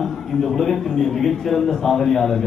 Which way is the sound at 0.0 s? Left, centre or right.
Centre.